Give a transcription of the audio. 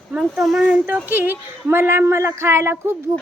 मग तो म्हणतो की मला मला खायला खूप भूक.